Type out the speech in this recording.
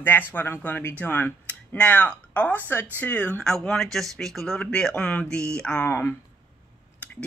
That's what I'm going to be doing. Now, also too, I want to just speak a little bit on the